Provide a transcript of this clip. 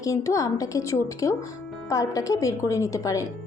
কিন্তু আমটাকে চটকেও পাল্পটাকে বের করে নিতে পারেন।